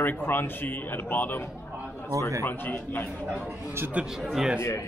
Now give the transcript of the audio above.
Very crunchy at the bottom. It's very crunchy. Like, Çıtır, yes. Yeah.